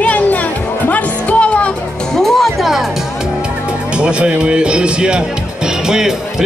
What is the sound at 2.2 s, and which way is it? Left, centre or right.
Music, centre.